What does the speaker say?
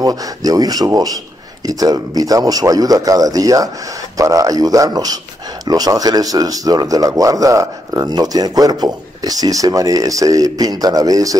De oír su voz y te invitamos su ayuda cada día para ayudarnos. Los ángeles de la guarda no tienen cuerpo, sí se pintan a veces.